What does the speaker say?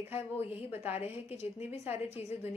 देखा है वो यही बता रहे हैं कि जितनी भी सारी चीज़ें दुनिया।